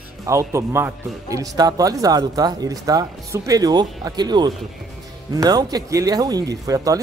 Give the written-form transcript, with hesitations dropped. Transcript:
Automator, ele está atualizado, tá? Ele está superior àquele outro. Não que aquele é ruim, foi atualizado.